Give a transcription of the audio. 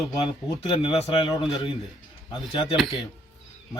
పూర్తిగా నిరాశ్రయాలు అవ్వడం జరిగింది. అందుచేత వీళ్ళకి.